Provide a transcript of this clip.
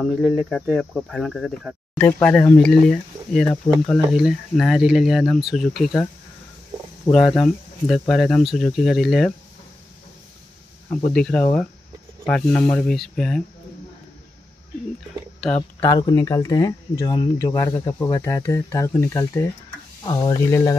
हम रिले लेकर आते हैं, आपको फाइनल करके दिखाते हैं। देख पा रहे हैं हम रिले लिया, ये रहा पुराना वाला रिले, नया रिले लिया एकदम सुजुकी का पूरा एकदम देख पा रहे हैं एकदम सुजुकी का रिले है, आपको दिख रहा होगा, पार्ट नंबर भी इस पे है। तो आप तार को निकालते हैं, जो हम जुगाड़ करके आपको बताए थे, तार को निकालते हैं और रिले लगा।